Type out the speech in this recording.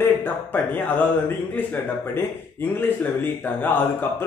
Dub பண்ணி, அதாவது வந்து இங்கிலீஷ்ல டப் பண்ணி இங்கிலீஷ்ல வெளியிட்டாங்க. அதுக்கப்புறம்.